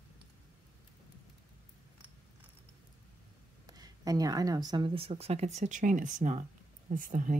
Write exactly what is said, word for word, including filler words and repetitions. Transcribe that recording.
And yeah, I know some of this looks like it's citrine. It's not. It's the honey.